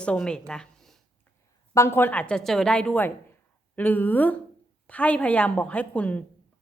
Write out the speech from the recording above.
Soulmate นะ บางคนอาจจะเจอได้ด้วย หรือไพ่พยายามบอกให้คุณ